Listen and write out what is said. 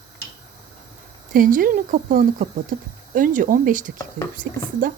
Tencerenin kapağını kapatıp önce 15 dakika yüksek ısıda,